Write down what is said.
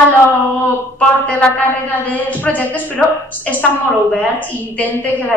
O porte la càrrega dels projectes, però estan molt oberts i intente que la